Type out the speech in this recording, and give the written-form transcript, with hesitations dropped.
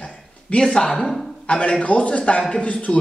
Wir sagen einmal ein großes Danke fürs Zuschauen.